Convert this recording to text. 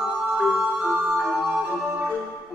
(no speech)